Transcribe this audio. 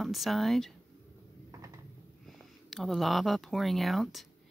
Mountainside. All the lava pouring out.